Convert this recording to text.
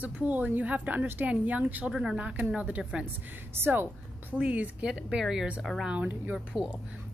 A pool, and you have to understand young children are not going to know the difference. So please get barriers around your pool.